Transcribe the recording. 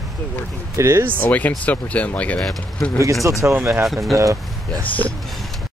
It is? Oh, we can still pretend like it happened. We can still tell them it happened, though. Yes.